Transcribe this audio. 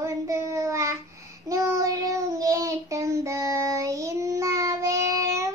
Nurungetundo inave.